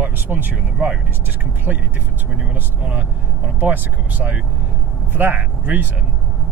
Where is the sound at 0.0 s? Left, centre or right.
Right.